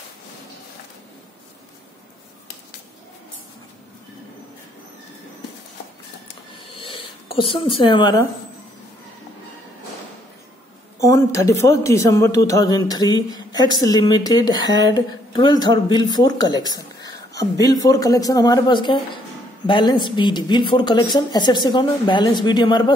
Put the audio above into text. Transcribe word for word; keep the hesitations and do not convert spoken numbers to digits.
Question है हमारा, on thirty first December two thousand three X Limited had twelve thousand bill for collection. अब bill for collection हमारे पास क्या है, balance B D, bill for collection asset से कौन है, balance B D हमारे पास।